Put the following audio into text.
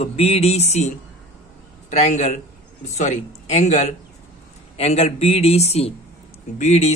BDC triangle, sorry, angle BDC.